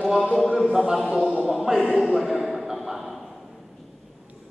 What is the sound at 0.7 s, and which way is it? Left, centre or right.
Speech, centre.